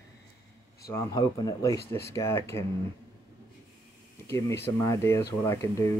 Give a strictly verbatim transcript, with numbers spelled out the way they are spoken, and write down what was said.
So I'm hoping at least this guy can give me some ideas what I can do.